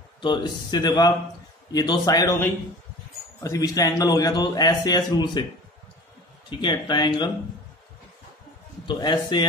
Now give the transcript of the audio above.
तो इससे देखो आप, ये दो साइड हो गई और इसके बीच का एंगल हो गया, तो SAS rule से, ठीक है, ट्रायंगल, तो SAS।